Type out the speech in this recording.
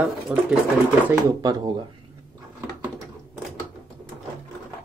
और किस तरीके से ये ऊपर होगा।